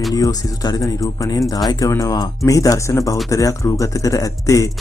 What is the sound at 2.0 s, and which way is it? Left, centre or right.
Speech, left.